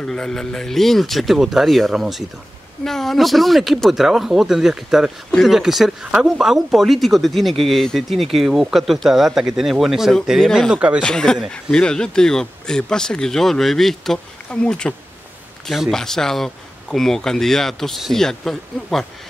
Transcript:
El hincha. Yo te votaría, Ramoncito. No, pero un equipo de trabajo vos tendrías que estar, vos tendrías que ser, algún político te tiene que buscar toda esta data que tenés vos en ese tremendo cabezón que tenés. Mira, yo te digo, pasa que yo lo he visto a muchos que han pasado como candidatos y actuales. Bueno,